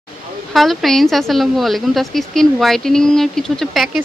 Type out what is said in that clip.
Hello friends, আসসালামু আলাইকুম। তো আজকে স্কিন হোয়াইটেনিং এর কিছু হচ্ছে প্যাকেজ।